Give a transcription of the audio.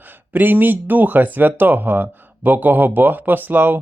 Прийміть Духа Святого, бо кого Бог послав,